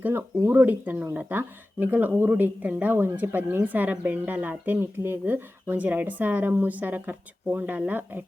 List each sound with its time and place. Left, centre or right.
0.1 s speech: right